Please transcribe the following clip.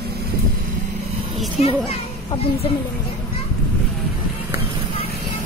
अब उनसे मिलेंगे।